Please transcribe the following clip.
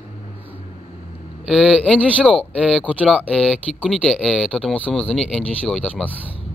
エンジン始動、こちら、キックにて、とてもスムーズにエンジン始動いたします。